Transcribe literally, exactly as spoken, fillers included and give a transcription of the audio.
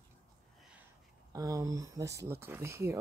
Um, let's look over here.